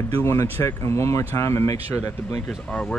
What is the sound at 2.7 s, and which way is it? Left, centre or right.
Speech, left.